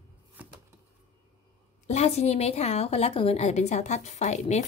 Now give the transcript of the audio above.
ราชินีไม้เท้าคนรักของคุณอาจจะเป็นชาวธาตุไฟเมษ